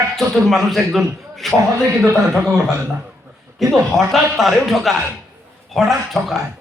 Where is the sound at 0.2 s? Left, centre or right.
Centre.